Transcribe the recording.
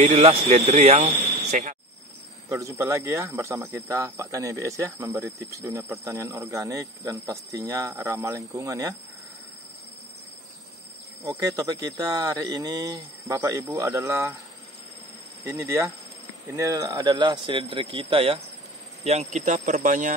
Pilihlah seledri yang sehat. Berjumpa lagi ya bersama kita Pak Tani BS ya, memberi tips dunia pertanian organik dan pastinya ramah lingkungan ya. Oke, topik kita hari ini Bapak Ibu adalah ini dia. Ini adalah seledri kita ya, yang kita perbanyak.